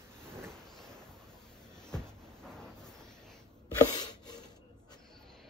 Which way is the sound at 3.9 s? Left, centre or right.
Centre.